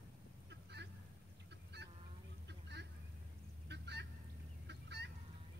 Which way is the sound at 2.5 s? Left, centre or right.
Right.